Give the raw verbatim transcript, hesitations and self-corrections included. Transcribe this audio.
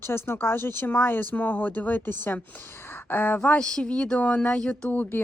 Чесно кажучи, маю змогу дивитися е, ваші відео на Ютубі.